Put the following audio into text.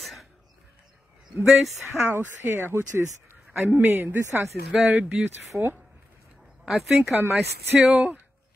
This house here, which is, I mean, this house is very beautiful. I think I might still